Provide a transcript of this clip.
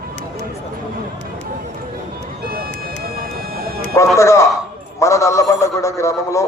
కొత్తగా మన నల్లబండగూడెం గ్రామంలో.